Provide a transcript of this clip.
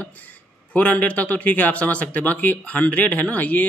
400 तक तो ठीक है, आप समझ सकते हैं, बाकी 100 है ना, ये।